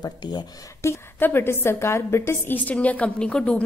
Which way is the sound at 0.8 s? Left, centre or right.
Left.